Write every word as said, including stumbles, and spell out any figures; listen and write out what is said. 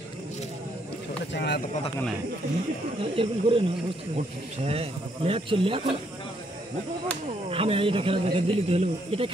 ছোট চ্যাংড়া তো কথা কেন? এরকম করে না, উঠছে। লেখছে, লেখ। আমি এটা খেলা দেখে দিলি তো হলো এটা।